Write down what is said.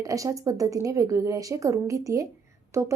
अशाच पद्धतीने वेगवेगळे असे करून घेते. तो.